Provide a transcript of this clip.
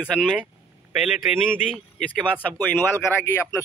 में पहले ट्रेनिंग दी, इसके बाद सबको इन्वॉल्व करा कि अपने।